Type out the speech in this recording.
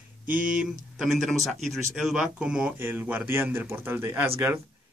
Y también tenemos a Idris Elba como el guardián del portal de Asgard.